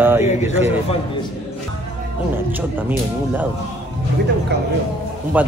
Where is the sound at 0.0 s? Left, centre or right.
Centre.